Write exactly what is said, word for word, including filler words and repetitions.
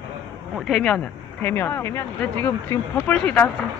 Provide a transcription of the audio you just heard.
어, 대면은 대면 대면. 근데 지금 지금 퍼플식 나 지금.